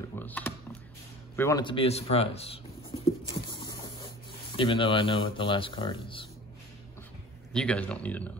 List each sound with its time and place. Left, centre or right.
0.1 s mechanisms: centre
1.3 s speech: centre
2.9 s patter: centre
4.6 s speech: centre
7.5 s speech: centre